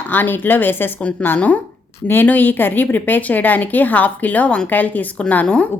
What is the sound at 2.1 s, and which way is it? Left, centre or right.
Speech, left.